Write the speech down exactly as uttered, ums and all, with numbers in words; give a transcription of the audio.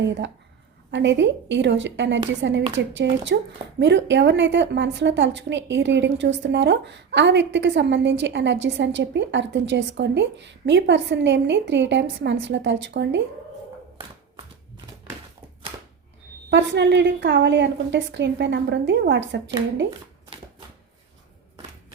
లేదా అనేది ఈరోజు ఎనర్జీస్ అనేవి చెక్ చేయొచ్చు. మీరు ఎవరినైతే మనసులో తలుచుకుని ఈ రీడింగ్ చూస్తున్నారో ఆ వ్యక్తికి సంబంధించి ఎనర్జీస్ అని చెప్పి అర్థం చేసుకోండి. మీ పర్సన్ నేమ్ని త్రీ టైమ్స్ మనసులో తలుచుకోండి. పర్సనల్ రీడింగ్ కావాలి అనుకుంటే స్క్రీన్పై నెంబర్ ఉంది, వాట్సాప్ చేయండి.